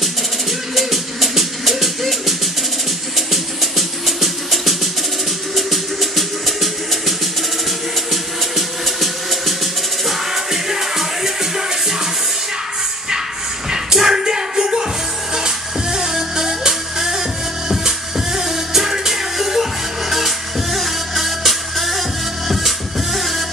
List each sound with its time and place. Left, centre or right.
0.7 s music: centre
13.9 s music: centre